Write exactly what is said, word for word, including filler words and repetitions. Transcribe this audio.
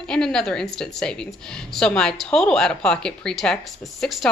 And another instant savings. So my total out-of-pocket pre-tax was six dollars.